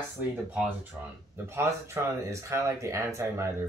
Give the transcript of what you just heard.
Lastly, the positron. The positron is kind of like the antimatter.